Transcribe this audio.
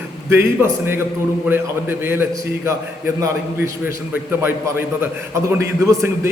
ദൈവ സ്നേഹത്തോടും കൂടെ അവന്റെ വേല ചെയ്യുക എന്നാണ് ഇംഗ്ലീഷ് വേർഷൻ വ്യക്തമായി പറയുന്നത്. അതുകൊണ്ട് ഈ ദിവസങ്ങൾ.